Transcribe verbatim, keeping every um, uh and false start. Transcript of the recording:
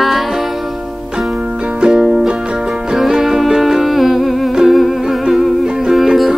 Mm.